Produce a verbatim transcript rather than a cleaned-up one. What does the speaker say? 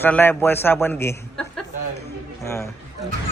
Life boy साबण घे. हा.